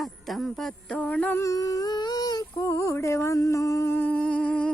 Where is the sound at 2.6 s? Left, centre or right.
Left.